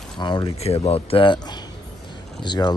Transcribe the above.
I don't really care about that. Just got